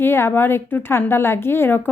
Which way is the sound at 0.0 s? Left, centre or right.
Left.